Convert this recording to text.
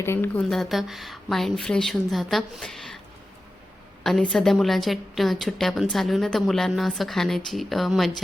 होऊन जातं, mind fresh होऊन जातं. आणि सध्या मुलांच्या सुट्ट्या पण चालू ना, तर मुलांना असं खाण्याची मज्जा.